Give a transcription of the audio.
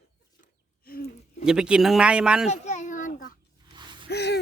อย่าไปกินทางในมัน ช่วยนอนก่อน